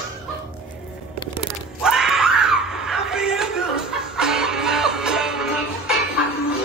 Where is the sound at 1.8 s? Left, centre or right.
Centre.